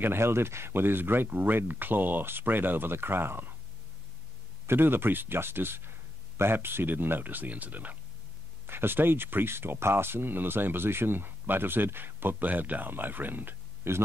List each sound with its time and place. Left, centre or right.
0.0 s speech: right
4.6 s speech: right